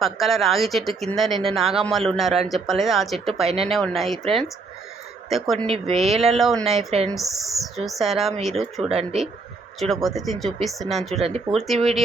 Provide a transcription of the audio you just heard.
పక్కల రాగి చెట్టు కింద నిన్న నాగమ్మలు ఉన్నారు అని చెప్పలేదు, ఆ చెట్టు పైననే ఉన్నాయి ఫ్రెండ్స్. అయితే కొన్ని వేలలో ఉన్నాయి ఫ్రెండ్స్. చూసారా మీరు? చూడండి, చూడకపోతే నేను చూపిస్తున్నాను చూడండి పూర్తి వీడియో.